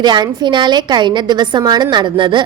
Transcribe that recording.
Grand finale കഴിഞ്ഞ ദിവസമാണ് നടന്നത്.